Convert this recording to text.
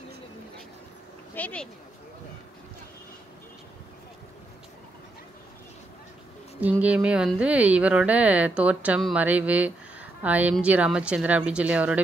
இங்கேயுமே வந்து இவரோட தோற்றம், மறைவு, எம்ஜி ராமச்சந்திரா அப்படின்னு சொல்லி அவரோட.